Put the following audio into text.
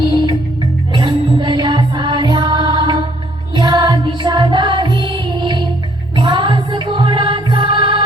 रंगल्या साऱ्या या दिशा दाही, भास कोणाचा.